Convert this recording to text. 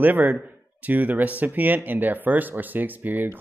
Delivered to the recipient in their first or sixth period.